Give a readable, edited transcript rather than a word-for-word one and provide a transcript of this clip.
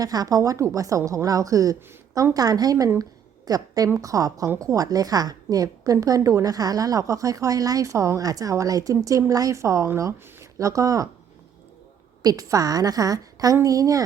นะคะ เพราะวัตถุประสงค์ของเราคือต้องการให้มันเกือบเต็มขอบของขวดเลยค่ะเนี่ยเพื่อนๆดูนะคะ แล้วเราก็ค่อยๆไล่ฟอง อาจจะเอาอะไรจิ้มๆไล่ฟองเนาะแล้วก็ ปิดฝานะคะ ทั้งนี้เนี่ย